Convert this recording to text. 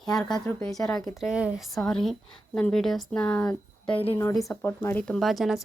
ಯಾರಿಗಾದ್ರೂ ಬೇಜಾರಾಗಿದ್ದರೆ ಸಾರಿ. ನನ್ನ ವೀಡಿಯೋಸ್ನ ಡೈಲಿ ನೋಡಿ ಸಪೋರ್ಟ್ ಮಾಡಿ. ತುಂಬ ಜನ.